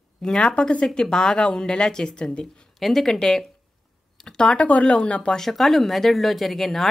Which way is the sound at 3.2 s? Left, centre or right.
Centre.